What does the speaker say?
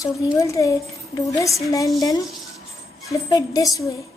So we will do this and then flip it this way.